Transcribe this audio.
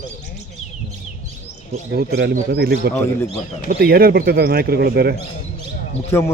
ಬಹುತ್ rally ಮುಖಾಂತರ ಇಲ್ಲಿಗೆ ಬರ್ತಾರೆ. ಇಲ್ಲಿಗೆ ಬರ್ತಾರೆ. ಮತ್ತೆ ಯಾರ್ಯಾರು ಬರ್ತಾ ಇದ್ದಾರೆ ನಾಯಕರುಗಳು ಬೇರೆ? ಮುಖ್ಯ.